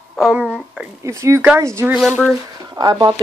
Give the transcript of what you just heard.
If you guys do remember, I bought